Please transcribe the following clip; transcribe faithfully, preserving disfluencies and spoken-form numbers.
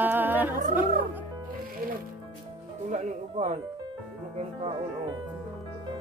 Tula ning uban. Mo kay kaon oh.